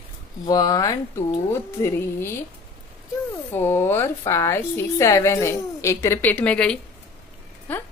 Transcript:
1 2 3 4 5 6 7 है। एक तेरे पेट में गई। हाँ?